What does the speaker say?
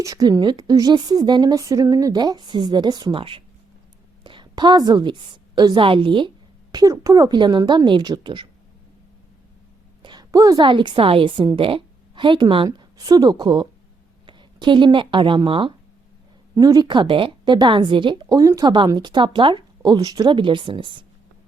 3 günlük ücretsiz deneme sürümünü de sizlere sunar. PuzzleWiz özelliği Pro planında mevcuttur. Bu özellik sayesinde Hangman, Sudoku, kelime arama, Nurikabe ve benzeri oyun tabanlı kitaplar oluşturabilirsiniz.